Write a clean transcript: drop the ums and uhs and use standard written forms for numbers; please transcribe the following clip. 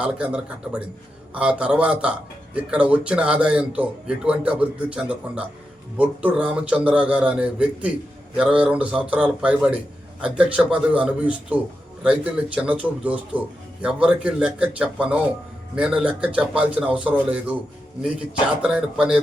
కేంద్రం కట్టబడింది. ఆ తర్వాత ఇక్కడ వచ్చిన ఆదాయంతో ఎటువంటి అభివృద్ధి చెందకుండా బొట్టు రామచంద్రరావు గారు అనే వ్యక్తి 22 సంవత్సరాలు పైబడి అధ్యక్ష పదవి అనుభవిస్తూ రైతుల్ని చిన్నచూపు చూస్తూ ఎవరికి లెక్క చెప్పను, నేను లెక్క చెప్పాల్సిన అవసరం లేదు, నీకు చేతనైన పని.